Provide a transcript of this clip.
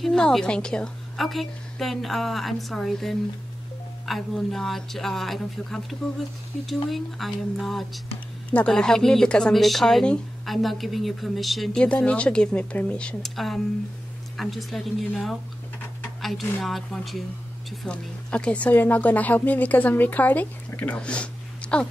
No, thank you. Okay, then I'm sorry. Then I will not, I don't feel comfortable with you doing. I am not Not going to help me because I'm recording? I'm not giving you permission to You don't need to give me permission. I'm just letting you know I do not want you to film me. Okay, so you're not going to help me because I'm recording? I can help you. Oh,